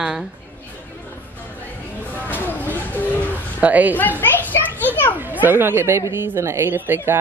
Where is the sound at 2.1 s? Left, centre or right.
Left.